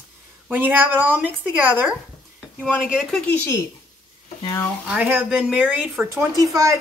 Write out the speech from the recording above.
When you have it all mixed together, you want to get a cookie sheet. Now, I have been married for 25